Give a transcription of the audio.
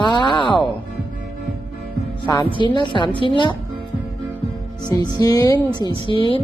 ว้าว สามชิ้นแล้วสามชิ้นแล้ว สี่ชิ้นสี่ชิ้น